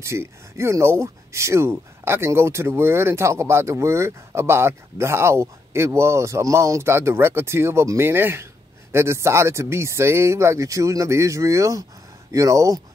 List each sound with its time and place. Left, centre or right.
0.0 s speech: right